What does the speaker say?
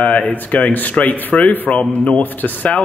It's going straight through from north to south.